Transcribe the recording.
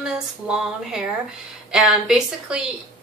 Long hair, and basically